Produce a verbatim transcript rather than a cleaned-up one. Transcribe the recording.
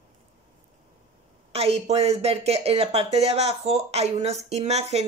Ahí puedes ver que en la parte de abajo hay unas imágenes.